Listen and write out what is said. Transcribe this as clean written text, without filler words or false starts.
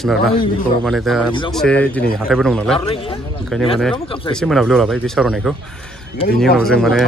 आरोना बेखौ माने दा एसे दिनै हाथायबो दं नालाय, ओंखायनो माने एसे मोनाबिलियाव लाबाय बे सावरायनायखौ। बिनि उनाव जों माने।